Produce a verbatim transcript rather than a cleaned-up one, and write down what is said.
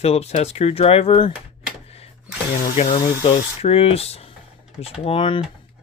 Phillips head screwdriver, and we're gonna remove those screws. There's one.